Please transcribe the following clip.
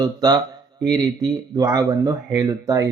ಈ ರೀತಿ ದುಆವನ್ನು ಹೇಳುತ್ತಾ.